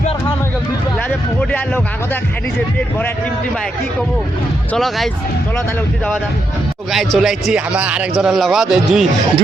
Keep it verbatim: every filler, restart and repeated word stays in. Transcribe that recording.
ইলারে ফকটিয়া লোক আগতে খাই দিছে, পেট ভরে টিম টিমায়, কি কব। চলো গাইজ, চলো তাহলে উঠি যাওয়া যাক। গাইজ, চলে আসছি আমার আরেকজনের লগত, এই দুই।